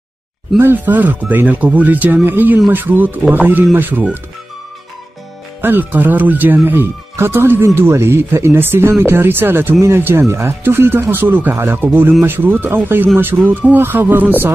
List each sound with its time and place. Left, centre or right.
0.6 s speech: right
5.6 s speech: right